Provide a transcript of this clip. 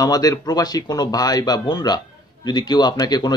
আমাদের প্রবাসী কোনো ভাই বা বোনরা যদি কেউ আপনাকে কোনো